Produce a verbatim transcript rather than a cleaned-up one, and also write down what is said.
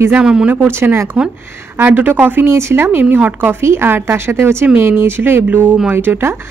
Pizza আমার মনে পড়ছে না এখন। আর দুটো কফি নিয়েছিলাম, এমনি হট কফি, আর তার সাথে হচ্ছে মেয়ে নিয়েছিল এই ব্লু মজিটোটা।